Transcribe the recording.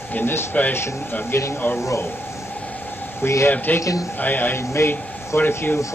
In this fashion of getting our roll. We have taken, I made quite a few.